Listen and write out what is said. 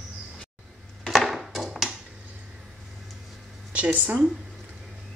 Чесън.